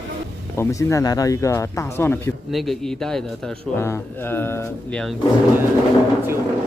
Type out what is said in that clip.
我们现在来到一个大蒜的批，那个一袋的，他说2900。